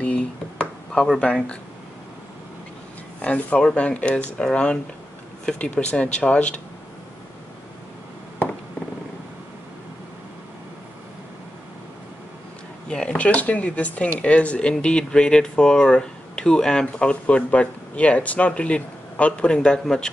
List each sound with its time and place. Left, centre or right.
0.0 s a sound: centre
1.2 s speech: centre
3.2 s speech: left
12.8 s speech: centre